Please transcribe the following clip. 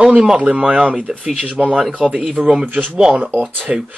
Only model in my army that features one Lightning Claw. They either run with just one or two.